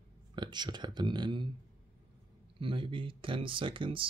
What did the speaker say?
That should happen in maybe 10 seconds.